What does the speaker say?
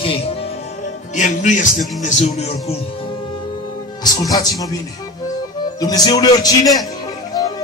El nu este Dumnezeul lui oricum. Ascultați-mă bine. Dumnezeul lui oricine?